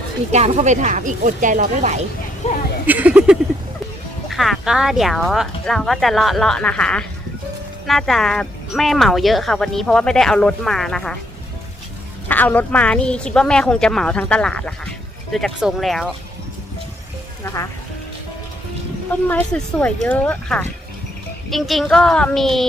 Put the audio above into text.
มีการเข้าไปถามอีกอดใจเราไม่ไหว ค่ะก็เดี๋ยวเราก็จะเลาะๆนะคะ น่าจะแม่เหมาเยอะค่ะวันนี้เพราะว่าไม่ได้เอารถมานะคะ ถ้าเอารถมานี่คิดว่าแม่คงจะเหมาทั้งตลาดละค่ะ ดูจากทรงแล้วนะคะ ต้นไม้สวยๆเยอะค่ะ จริงๆก็มี